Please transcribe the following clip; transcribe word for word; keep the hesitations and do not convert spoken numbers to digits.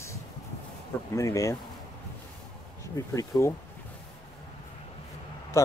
Purple minivan. Should be pretty cool.